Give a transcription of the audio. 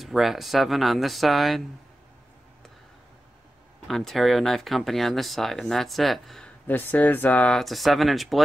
Rat 7 on this side, Ontario Knife Company on this side, and that's it. This is it's a 7-inch blade.